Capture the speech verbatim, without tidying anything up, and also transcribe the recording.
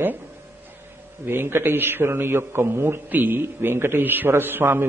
వెంకటేశ్వరుని యొక్క మూర్తి వెంకటేశ్వర స్వామి.